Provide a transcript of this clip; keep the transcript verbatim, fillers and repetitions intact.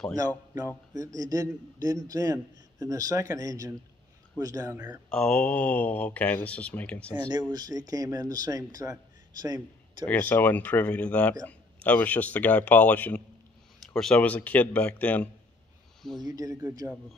Plane. No, no, it, it didn't didn't then. Then the second engine was down there, Oh, okay. This is making sense. and it was it came in the same time, same. I guess I wasn't privy to that. Yeah. I was just the guy polishing. Of course, I was a kid back then. Well, you did a good job of.